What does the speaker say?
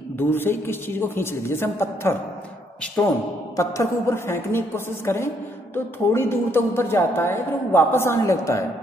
दूर से ही किस चीज़ को खींच लेती है। जैसे हम पत्थर, स्टोन, पत्थर को ऊपर फेंकने की कोशिश करें तो थोड़ी दूर तक ऊपर जाता है, फिर वो वापस आने लगता है।